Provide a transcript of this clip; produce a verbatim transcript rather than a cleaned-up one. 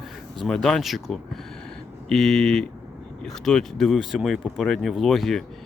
З майданчику. І хто дивився мої попередні влоги,